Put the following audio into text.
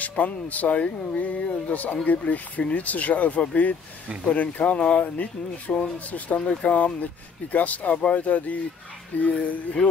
Spannend zeigen, wie das angeblich phönizische Alphabet bei den Kanaaniten schon zustande kam. Die Gastarbeiter, die die